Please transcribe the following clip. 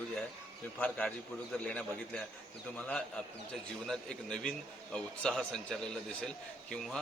आहे. तुम्ही फार काळजीपूर्वक जर लेण्या बघितल्या तर तुम्हाला तुमच्या जीवनात एक नवीन उत्साह संचारलेला दिसेल किंवा.